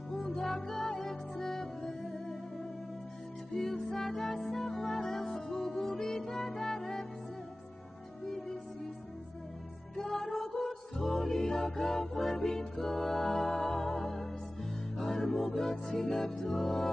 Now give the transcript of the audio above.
უნდა გაექცევეთ თბილსა და საყვარელს თუ გული დადარებს თბილისის მზეს და როგორც თოლია გავყვები მდგარს არ მოგაცილებთ.